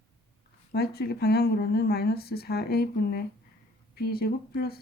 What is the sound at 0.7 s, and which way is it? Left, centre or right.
Speech, left.